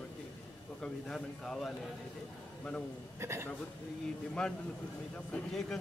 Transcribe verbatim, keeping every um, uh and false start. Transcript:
ఒక విధానం కావాలి అనేది మనం ప్రభుత్వ ఈ డిమాండ్ల మీద ప్రత్యేకంగా.